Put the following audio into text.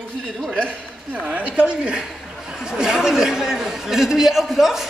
Hoe zit dit door, hè? Ja, hè? Ik kan niet meer. Ik kan niet meer. En dat doe je elke dag?